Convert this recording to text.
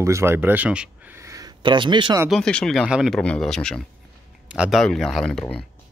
These vibrations. Transmission, I don't think so you're gonna have any problem with transmission. I doubt you're gonna have any problem.